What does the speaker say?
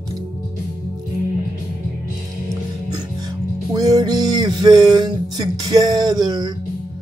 We're even together.